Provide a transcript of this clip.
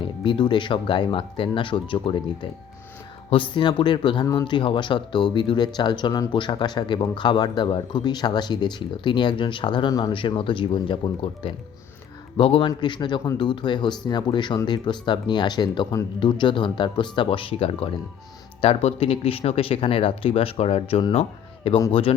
বিদুর এসব গায়ে মাখতেন না, সহ্য করে নিতেন। হস্তিনাপুরের প্রধানমন্ত্রী হওয়া সত্ত্বেও বিদুরের চালচলন, পোশাক আশাক এবং খাবার দাবার খুবই সাদাসিধে ছিল। তিনি একজন সাধারণ মানুষের মতো জীবনযাপন করতেন। ভগবান কৃষ্ণ যখন দূত হয়ে হস্তিনাপুরে সন্ধির প্রস্তাব নিয়ে আসেন, তখন দুর্যোধন তার প্রস্তাব অস্বীকার করেন। তারপর তিনি কৃষ্ণকে সেখানে রাত্রিবাস করার জন্য এবং ভোজন।